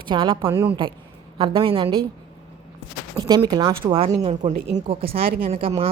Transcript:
చాలా పనులు ఉంటాయి. అర్థమైందండి? ఇదే మీకు లాస్ట్ వార్నింగ్ అనుకోండి. ఇంకొకసారి కనుక మా